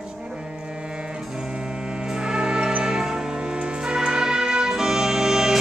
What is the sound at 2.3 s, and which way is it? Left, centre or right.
Music, right.